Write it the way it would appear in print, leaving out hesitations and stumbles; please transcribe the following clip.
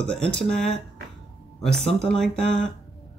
The internet or something like that.